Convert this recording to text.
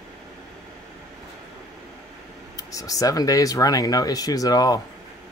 So 7 days running, no issues at all.